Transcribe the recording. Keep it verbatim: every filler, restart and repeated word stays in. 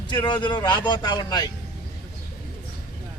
మంచి రోజులు రాబోతా ఉన్నాయి.